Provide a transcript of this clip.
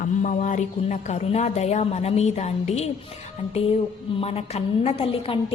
అమ్మవారికి ఉన్న కరుణా దయ మన మీద అండి. అంటే మన కన్న తల్లి కంటే.